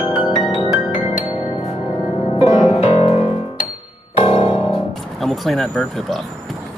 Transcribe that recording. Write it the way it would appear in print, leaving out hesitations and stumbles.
And we'll clean that bird poop off.